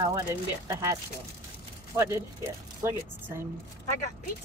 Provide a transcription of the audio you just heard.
No, I didn't get the hatch one. What did you get? Look at Sammy. I got pizza.